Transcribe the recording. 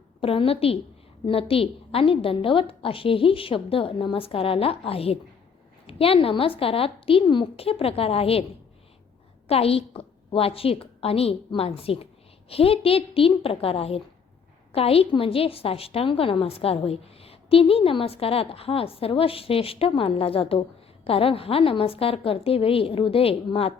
प्रणती, नती आणि दंडवत असेही शब्द नमस्काराला आहेत. या नमस्कारात तीन मुख्य प्रकार आहेत: कायिक, वाचिक आणि मानसिक. हे ते तीन प्रकार आहेत. कायिक म्हणजे साष्टांग नमस्कार होय. तिन्ही नमस्कारात हा सर्वश्रेष्ठ मानला जातो, कारण हा नमस्कार करतेवेळी हृदय, माथा.